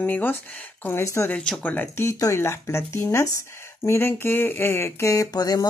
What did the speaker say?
Amigos, con esto del chocolatito y las platinas, miren que podemos.